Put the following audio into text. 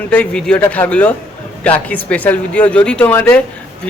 এই ভিডিওটা থাকলো রাখি স্পেশাল ভিডিও। যদি তোমাদের